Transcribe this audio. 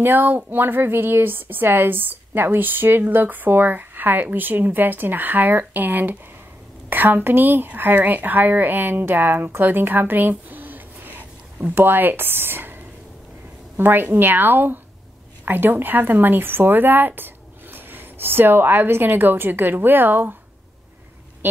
Know one of her videos says that we should look for high, we should invest in a higher end company, higher end clothing company. But right now, I don't have the money for that. So I was going to go to Goodwill.